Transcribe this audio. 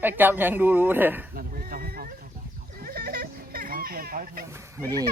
จับยังดูรู้เลย นั่นเว้ยเกาให้เขาเกาให้เพื่อนเกาให้เพื่อน มื้อนี้